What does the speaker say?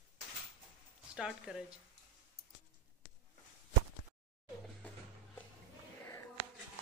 Start करायचे.